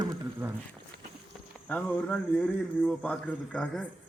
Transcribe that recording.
திட்டமிட்டிருக்கிறாங்க. நாங்கள் ஒரு நாள் ஏரியல் வியூவை பார்க்குறதுக்காக.